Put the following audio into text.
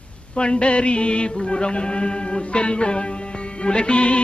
பண்டரிபுரம் செல்வோம் உலகி.